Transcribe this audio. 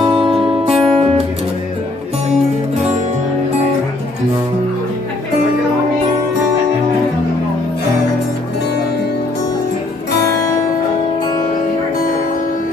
(no speech)